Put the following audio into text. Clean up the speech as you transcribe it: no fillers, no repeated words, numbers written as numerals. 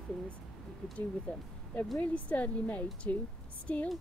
Things you could do with them. They're really sturdily made too. Steel.